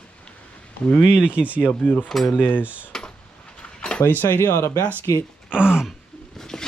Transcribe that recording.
We really can see how beautiful it is. But inside here, the basket,